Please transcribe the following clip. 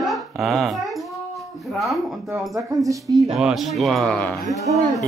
Ah. Gramm und da kann sie spielen. 와, 와. Mit Holz.